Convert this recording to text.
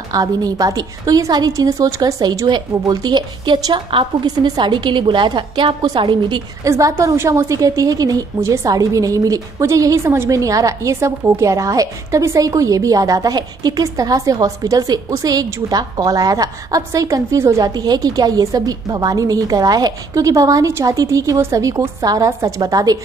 आ भी नहीं पाती। तो ये सारी चीजें सोचकर सई जो है वो बोलती है कि अच्छा, आपको किसी ने साड़ी के लिए बुलाया था, क्या आपको साड़ी मिली? इस बात पर उषा मौसी कहती है कि नहीं, मुझे साड़ी भी नहीं मिली, मुझे यही समझ में नहीं आ रहा ये सब हो क्या रहा है। तभी सई को ये भी याद आता है कि किस तरह से हॉस्पिटल से उसे एक झूठा कॉल आया था। अब सई कंफ्यूज हो जाती है कि क्या ये सब भी भवानी नहीं कराया है, क्योंकि भवानी चाहती थी कि वो सभी को सारा सच बता दे।